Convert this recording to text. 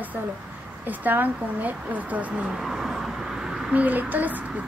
Solo, estaban con él los dos niños. Miguelito les explicó.